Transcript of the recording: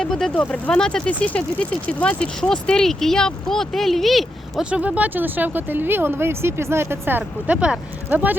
Буде добре. 12 січня 2026 рік. І я в Котельві. От щоб ви бачили, що я в Котельві, он ви всі пізнаєте церкву. Тепер ви бачите.